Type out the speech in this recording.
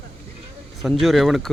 Sanju Revanakar.